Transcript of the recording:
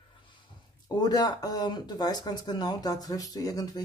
Oder du weißt ganz genau, da triffst du irgendwelche.